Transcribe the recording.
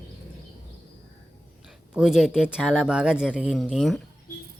పూజ అయితే చాలా బాగా జరిగింది.